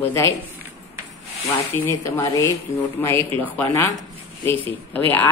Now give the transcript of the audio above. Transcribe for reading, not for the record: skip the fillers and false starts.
બધાય વાંચીને તમારે નોટમાં એક લખવાના રહેશે. હવે આ.